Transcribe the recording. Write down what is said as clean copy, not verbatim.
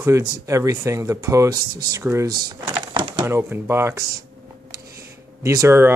Includes everything, the post, screws, unopened box. These are